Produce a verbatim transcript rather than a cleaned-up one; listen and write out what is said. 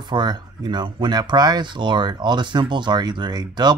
For, you know, win that prize, or all the symbols are either a double.